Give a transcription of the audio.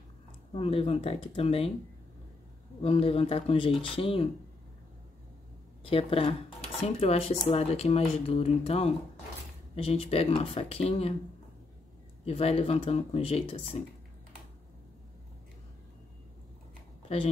Vamos levantar aqui também. Vamos levantar com jeitinho, que é pra... Sempre eu acho esse lado aqui mais duro, então a gente pega uma faquinha e vai levantando com jeito assim. Pra gente.